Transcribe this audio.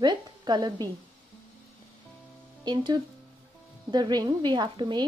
With color B. Into the ring we have to make.